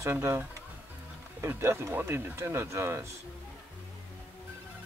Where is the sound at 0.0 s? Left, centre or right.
Right.